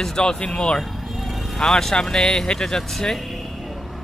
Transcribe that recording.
Dolphin মোড় আমার সামনে হেঁটে যাচ্ছে।